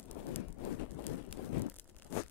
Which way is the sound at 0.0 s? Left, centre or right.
Left.